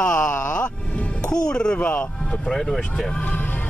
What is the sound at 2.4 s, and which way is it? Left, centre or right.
Speech, centre.